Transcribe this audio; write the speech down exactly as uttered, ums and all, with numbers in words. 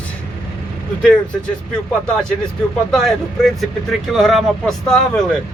Ну, дивимося, чи співпадає, чи не співпадає. Ну, в принципі, три кілограма поставили.